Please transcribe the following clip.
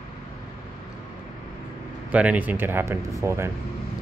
But anything could happen before then.